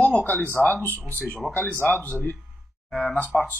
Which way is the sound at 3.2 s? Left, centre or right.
Left.